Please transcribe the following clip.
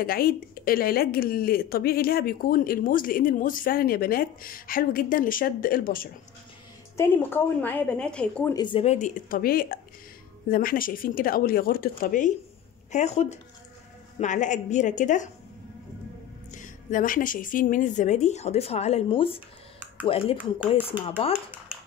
التجاعيد العلاج الطبيعي ليها بيكون الموز، لأن الموز فعلا يا بنات حلو جدا لشد البشرة. تاني مكون معايا يا بنات هيكون الزبادي الطبيعي زي ما إحنا شايفين كده، أو الياغورت الطبيعي. هاخد معلقه كبيرة كده زي ما إحنا شايفين من الزبادي، هضيفها على الموز واقلبهم كويس مع بعض.